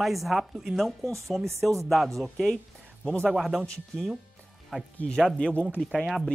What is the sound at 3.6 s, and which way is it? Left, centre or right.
Speech, centre.